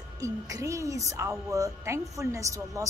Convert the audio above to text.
Increase our thankfulness to Allah.